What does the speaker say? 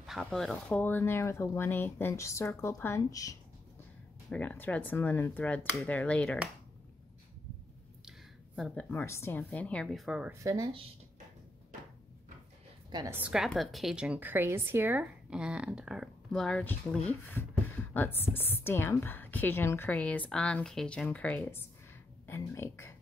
Pop a little hole in there with a 1/8 inch circle punch. We're gonna thread some linen thread through there later. A little bit more stamping here before we're finished. Got a scrap of Cajun Craze here and our large leaf. Let's stamp Cajun Craze on Cajun Craze and make